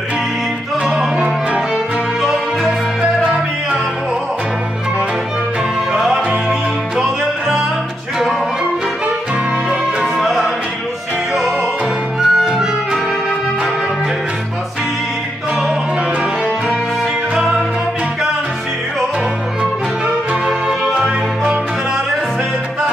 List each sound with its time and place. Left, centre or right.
0.8 s music: centre
3.0 s music: right
5.9 s music: centre
9.7 s music: centre
12.2 s music: centre
20.4 s music: centre